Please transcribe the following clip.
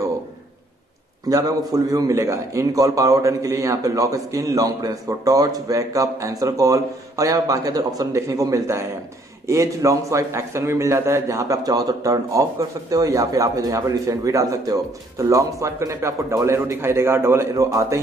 हो, जहाँ पे आपको फुल व्यू मिलेगा। In call power button के लिए यहाँ पे lock screen, long press for torch, wake up, answer call और यहाँ पे बाकी अदर ऑप्शन देखने को मिलता है। As long swipe action भी मिल जाता है, जहाँ पे आप चाहो तो टर्न ऑफ कर सकते हो या फिर आप यहाँ पे रिसेंट भी डाल सकते हो। तो लॉन्ग स्वाइप करने पे आपको डबल एरो दिखाई देगा। डबल एरो आते ही।